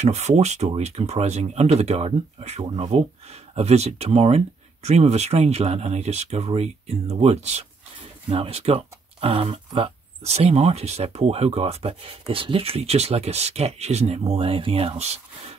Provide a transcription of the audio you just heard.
Of four stories comprising Under the Garden, a short novel, A Visit to Morin, Dream of a Strange Land, and A Discovery in the Woods. Now, it's got that same artist there, Paul Hogarth, but it's literally just like a sketch, isn't it, more than anything else?